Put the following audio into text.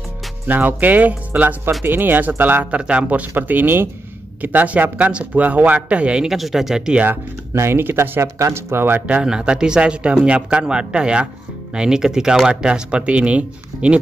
Nah, oke, setelah seperti ini ya, setelah tercampur seperti ini, kita siapkan sebuah wadah ya. Ini kan sudah jadi ya. Nah, ini kita siapkan sebuah wadah. Nah, tadi saya sudah menyiapkan wadah ya. Nah, ini ketika wadah seperti ini